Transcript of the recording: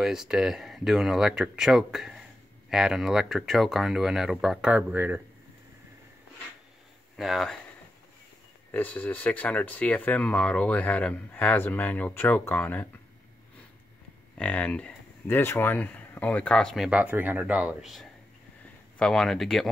Is to do an electric choke, add an electric choke onto an Edelbrock carburetor. Now, this is a 600 CFM model. It has a manual choke on it, and this one only cost me about $300. If I wanted to get